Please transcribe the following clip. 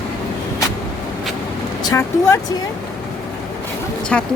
ছাতু আছে, ছাতু।